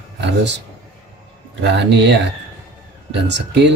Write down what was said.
Harus berani ya, dan skill.